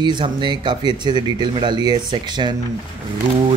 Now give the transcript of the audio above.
हमने काफ़ी अच्छे से डिटेल में डाली है, सेक्शन, रूल।